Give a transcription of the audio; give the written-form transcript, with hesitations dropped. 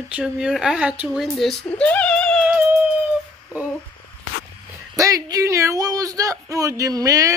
Junior, I had to win this. No! Like, Junior, what was that for you, man?